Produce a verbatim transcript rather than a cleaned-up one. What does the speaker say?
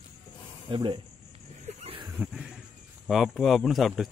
எப்படி? அப்போ அப்படின்னு சாப்பிட்டு.